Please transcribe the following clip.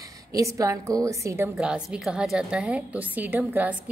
इस प्लांट को सीडम ग्रास भी कहा जाता है। तो सीडम ग्रास की